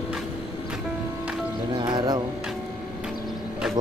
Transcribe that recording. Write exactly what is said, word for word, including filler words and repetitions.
Ganda ng araw.